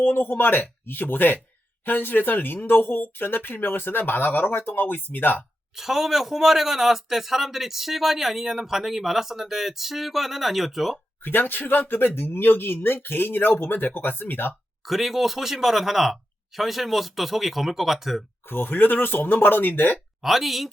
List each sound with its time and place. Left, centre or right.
0.0 s speech: left
5.7 s a man's voice: centre
11.2 s speech: left
14.8 s a man's voice: centre
18.4 s speech: left
20.2 s a man's voice: centre